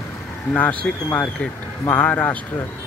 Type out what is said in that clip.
Nashik market, Maharashtra.